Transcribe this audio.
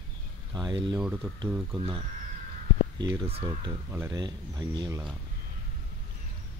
കായലിനോട് തൊട്ടു നിൽക്കുന്ന ഈ റിസോർട്ട് വളരെ ഭംഗിയുള്ളതാണ്.